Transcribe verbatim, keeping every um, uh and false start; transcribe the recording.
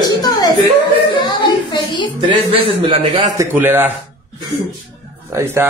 Tres veces, Infeliz. Tres veces me la negaste, culera. Ahí está.